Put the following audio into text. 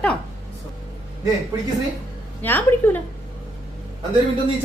കേട്ടോ. പിടിക്ക് ശ്രീ. ഞാൻ പിടിക്കൂല. അന്നേരം മിനിറ്റ്.